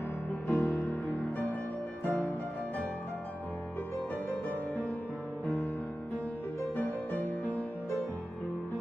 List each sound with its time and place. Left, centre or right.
0.5 s music: left
1.1 s music: left
4.3 s music: left
6.8 s music: left